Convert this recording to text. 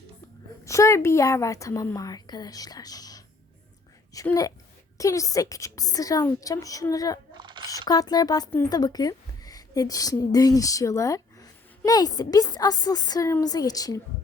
Şöyle bir yer var, tamam mı arkadaşlar? Şimdi size küçük bir sır anlatacağım. Şunları, şu kartlara bastığınızda bakın ne dönüşüyorlar. Neyse, biz asıl sırrımıza geçelim.